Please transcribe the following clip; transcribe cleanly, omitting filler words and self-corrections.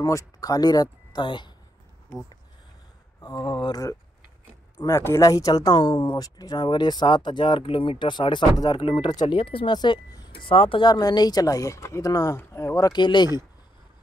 Almost खाली रहता है बूट। और मैं अकेला ही चलता हूँ मोस्टली। अगर ये 7000 किलोमीटर, 7500 किलोमीटर चली है तो इसमें से 7000 मैंने ही चलाई है इतना, और अकेले ही।